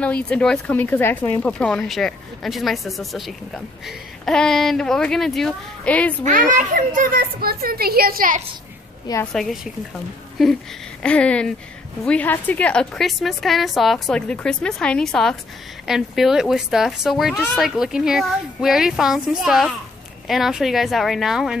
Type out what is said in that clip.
Annalise and Doris coming because I accidentally put Pearl on her shirt, and she's my sister, so she can come. And what we're gonna do is And I can do the splits into heel stretch. Yeah, so I guess she can come. And we have to get a Christmas kind of socks, like the Christmas Heine socks, and fill it with stuff. So we're just like looking here. We already found some stuff, and I'll show you guys that right now. And